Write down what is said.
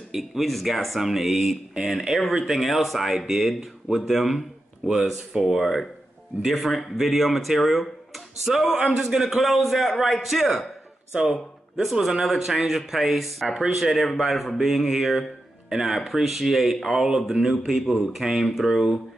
We just got something to eat, and everything else I did with them was for different video material. So I'm just gonna close out right here. So this was another change of pace. I appreciate everybody for being here, and I appreciate all of the new people who came through.